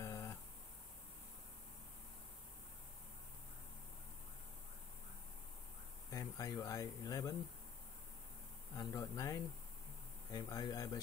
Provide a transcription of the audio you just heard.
MIUI 11, Android 9, MIUI.